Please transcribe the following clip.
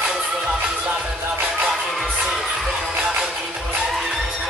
Live and direct, rocking the scene. They don't got the B-boys and B-girls.